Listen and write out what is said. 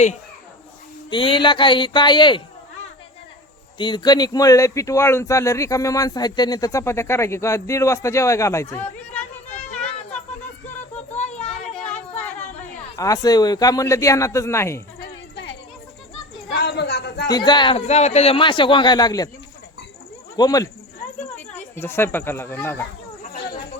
तिला काय ही ताई आहे, ती कणिक मळलंय, पीठ वाळून चाललं. रिकामे माणसं आहेत, त्यांनी तर चपात्या करायची का? 1:30 वाजता जेवाय घालायचं. असं होय का? म्हणलं ध्यानातच नाही. ती जा जावा, त्याच्या माश्या गोंगाय लागल्यात. कोमल, जा स्वयंपाकाला लागा.